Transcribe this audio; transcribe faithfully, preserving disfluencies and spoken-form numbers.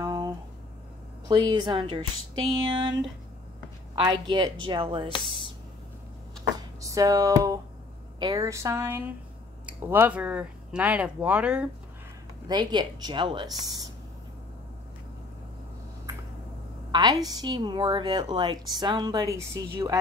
Please understand, I get jealous. So, air sign, lover, Knight of Water, they get jealous. I see more of it like somebody sees you